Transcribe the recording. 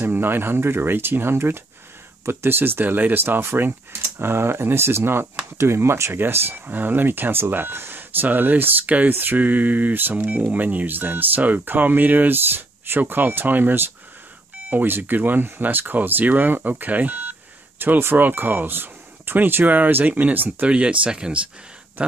900 or 1800, but this is their latest offering, and this is not doing much, I guess. Let me cancel that. So let's go through some more menus then. So call meters, show call timers, always a good one. Last call 0, okay. Total for all calls, 22 hours, 8 minutes and 38 seconds.